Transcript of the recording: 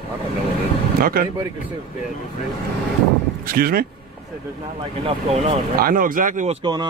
I don't know what it is. Okay. Anybody can say what the address is. Excuse me? I said there's not like enough going on, right? I know exactly what's going on.